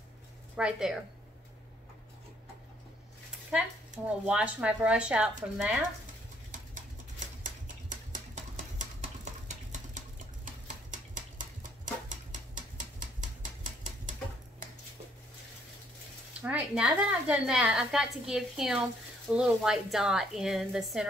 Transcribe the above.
Right there. Okay, I'm gonna wash my brush out from that. All right, now that I've done that, I've got to give him a little white dot in the center.